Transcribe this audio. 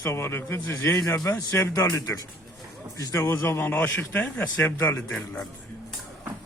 Mustafa'nın kızı Zeynep'e sevdalıdır. Bizde o zaman aşık değil de sevdalı derlerdi.